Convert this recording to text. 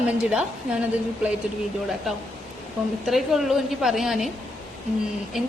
Comment ഇടാം, ഞാനതിൽ reply ചെയ്തിട്ടൊരു video ഇടാം കേട്ടോ. അപ്പം ഇത്രയൊക്കെ ഉള്ളൂ എനിക്ക് പറയാൻ. എന്റെ.